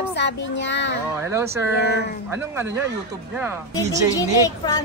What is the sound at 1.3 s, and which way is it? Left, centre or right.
Speech, centre.